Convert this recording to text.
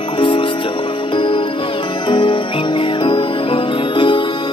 Свистел.